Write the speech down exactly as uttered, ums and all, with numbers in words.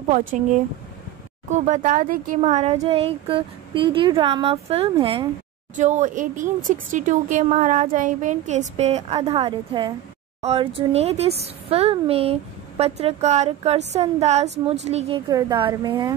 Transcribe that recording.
पहुंचेंगे। आपको बता दें कि महाराजा एक P D drama film है जो अठारह सौ बासठ के महाराजा इवेंट केस पे आधारित है और जुनैद इस फिल्म में पत्रकार करसन दास मुजली के किरदार में है।